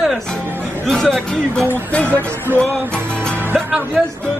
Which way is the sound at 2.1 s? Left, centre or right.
Right.